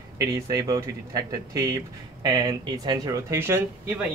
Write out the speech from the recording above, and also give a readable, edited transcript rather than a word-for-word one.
It is able to detect the tip and its anti-rotation, even